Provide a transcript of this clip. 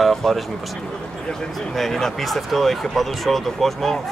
Jugadores muy positivo. Ναι, είναι απίστευτο, έχει οπαδούς σε όλο τον κόσμο.